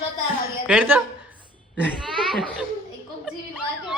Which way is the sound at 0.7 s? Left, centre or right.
Centre.